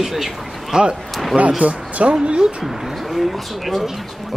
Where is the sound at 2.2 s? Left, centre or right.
Centre.